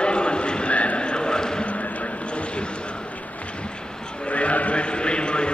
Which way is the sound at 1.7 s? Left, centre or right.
Left.